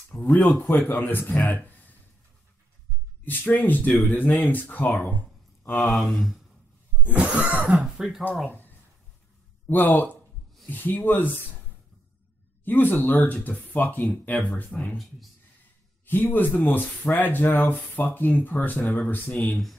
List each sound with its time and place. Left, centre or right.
0.2 s speech: left
3.3 s speech: left
5.8 s speech: centre
7.2 s cough: centre
7.7 s speech: centre
8.5 s a sound: left
9.7 s speech: left
12.6 s speech: left
16.1 s speech: left